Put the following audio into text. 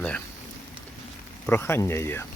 Прохання є.